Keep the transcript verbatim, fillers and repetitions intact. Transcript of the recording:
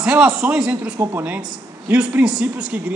Relações entre os componentes e os princípios que